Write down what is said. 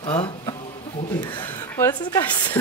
What is this guy say?